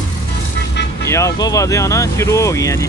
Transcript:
ये आपको आवाज़ें आना शुरू हो गई हैं जी।